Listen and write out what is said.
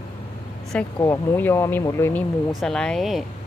ไส้กรอกหมูยอมีหมดเลยมีหมูสไลด์